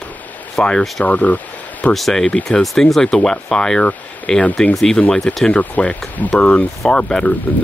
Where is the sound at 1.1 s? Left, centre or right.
Left.